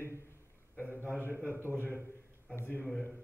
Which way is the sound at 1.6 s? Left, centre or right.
Right.